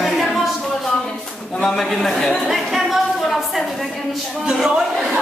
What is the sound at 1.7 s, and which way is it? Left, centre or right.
Speech, centre.